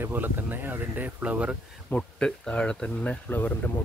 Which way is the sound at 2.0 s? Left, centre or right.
Centre.